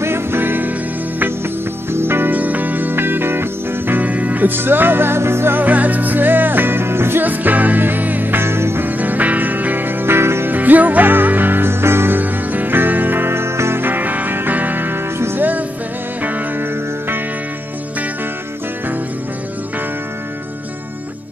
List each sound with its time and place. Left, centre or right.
0.0 s music: right
1.9 s music: right
5.6 s music: right
7.2 s music: right
8.8 s music: right
10.5 s music: right
12.2 s music: right
13.8 s music: right
15.1 s music: right
16.2 s music: right